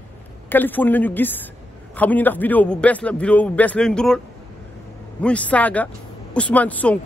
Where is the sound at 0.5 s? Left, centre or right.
Centre.